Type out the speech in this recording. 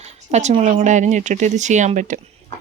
പച്ചമുളകും കൂടെ അരിഞ്ഞിട്ടിട്ട് ഇത് ചെയ്യാൻ പറ്റും.